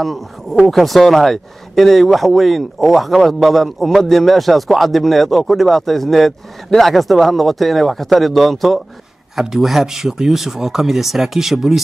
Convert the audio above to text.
U kalsoonahay inay wax weyn oo waxqabad badan ummaddii meeshaas ku cadibneed oo ku dhibaataysneed, dhinac kastaba ha noqotay, inay wax ka tari doonto. Cabdiwahaab Sheekh Yuusuf oo ka mid ah saraakiisha booliis.